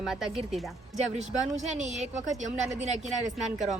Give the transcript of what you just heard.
માતા કીર્તિદા. જ્યાં વૃષભાનુ છે ને એ એક વખત યમુના નદીના કિનારે સ્નાન કરવા.